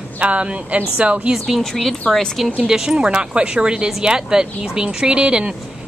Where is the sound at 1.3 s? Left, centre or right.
Centre.